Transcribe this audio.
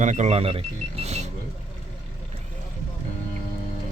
അങ്ങനെയൊക്കെ ഉള്ളതാണ് അറിയാം. 6.